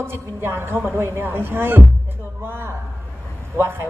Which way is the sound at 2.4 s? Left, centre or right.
Right.